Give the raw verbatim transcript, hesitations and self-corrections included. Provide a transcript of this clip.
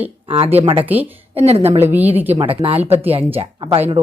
ആദ്യം മടക്കി, എന്നിട്ട് നമ്മൾ വീതിക്ക് മടക്കി നാൽപ്പത്തി അഞ്ചാണ്. അപ്പോൾ അതിനോട്.